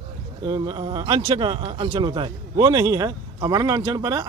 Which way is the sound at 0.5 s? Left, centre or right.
Centre.